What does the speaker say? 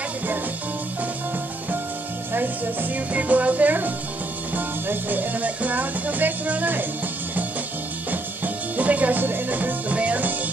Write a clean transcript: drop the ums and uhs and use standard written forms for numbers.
Again. Nice to see you people out there. Nice little intimate crowd. Come back tomorrow night. You think I should introduce the band?